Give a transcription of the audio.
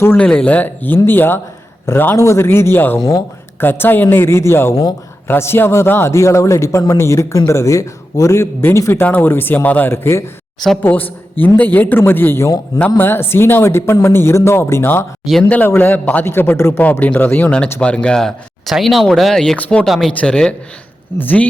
சூழ்நிலையில் இந்தியா இராணுவ ரீதியாகவும் கச்சா எண்ணெய் ரீதியாகவும் ரஷ்யாவை தான் அதிக அளவில் டிபெண்ட் பண்ணி இருக்குன்றது ஒரு பெனிஃபிட்டான ஒரு விஷயமாக தான் இருக்குது. சப்போஸ் இந்த ஏற்றுமதியையும் நம்ம சீனாவை டிபெண்ட் பண்ணி இருந்தோம் அப்படின்னா எந்த அளவில் பாதிக்கப்பட்டிருப்போம் அப்படின்றதையும் நினச்சி பாருங்க. சைனாவோட எக்ஸ்போர்ட் அமைச்சர் ஜி.